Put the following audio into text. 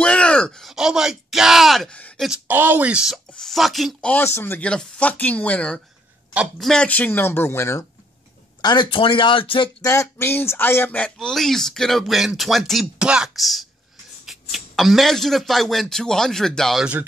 Winner! Oh my God! It's always fucking awesome to get a fucking winner, a matching number winner, on a $20 ticket. That means I am at least going to win 20 bucks. Imagine if I win $200 or